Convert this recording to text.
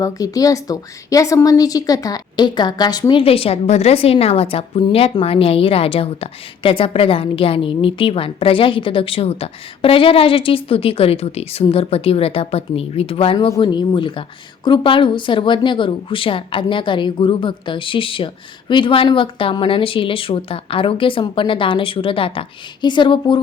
किती असतो या संबंधीची कथा. एका काश्मीर देशात भद्रसेन नावाचा पुण्यात्मा न्यायी राजा होता. त्याचा प्रधान ज्ञानी, नीतिवान, प्रजाहितदक्ष होता. प्रजा राजाची स्तुती करीत होती. सुंदर पतिव्रता पत्नी, विद्वान व गुणी मुलगा, कृपाळू सर्वज्ञ गुरु, हुशार आज्ञाकारी गुरुभक्त शिष्य, विद्वान वक्ता, मननशील श्रोता, आरोग्य संपन्न दानशूरदाता ही सर्व पूर्व.